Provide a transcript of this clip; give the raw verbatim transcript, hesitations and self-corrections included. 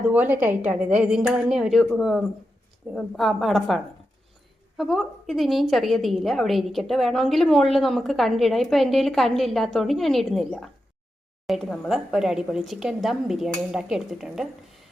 അതുപോലെ ടൈറ്റാണിത്. ഇതിന്റെ തന്നെ ഒരു അടപ്പാണ്. അപ്പോൾ ഇതിനിയും ചെറിയ തീയിൽ അവിടെ ഇരിക്കട്ടെ. വേണമെങ്കിൽ മുകളിൽ നമുക്ക് കല്ലിടാം. ഇപ്പോൾ എന്റെ കയ്യിൽ കല്ലില്ലാത്തതുകൊണ്ട് ഞാൻ ഇടുന്നില്ല. ആയിട്ട് നമ്മൾ ഒരടിപൊളി ചിക്കൻ ദം ബിരിയാണി ഉണ്ടാക്കി എടുത്തിട്ടുണ്ട്.